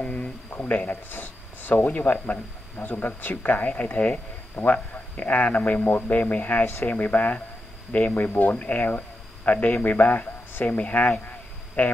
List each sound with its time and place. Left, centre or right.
0.0 s speech: left
1.9 s speech: left
2.8 s speech: left
6.6 s speech: left
6.9 s speech: left
8.3 s speech: left
8.5 s a man's voice: left